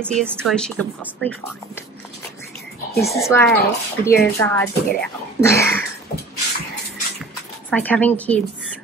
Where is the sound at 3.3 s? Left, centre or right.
Centre.